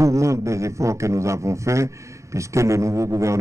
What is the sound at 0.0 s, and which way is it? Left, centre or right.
A man's voice, right.